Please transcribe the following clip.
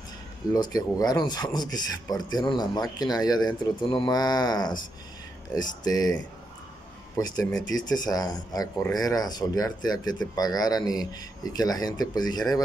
Los que jugaron son los que se partieron la máquina ahí adentro. Tú nomás, pues te metiste a correr, a solearte, a que te pagaran y que la gente pues dijera: